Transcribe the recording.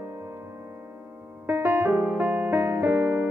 (no speech)